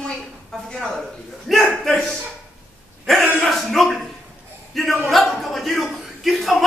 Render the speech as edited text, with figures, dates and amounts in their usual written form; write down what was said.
Muy aficionado a los libros. ¡Mientes! Era el más noble y enamorado caballero que jamás.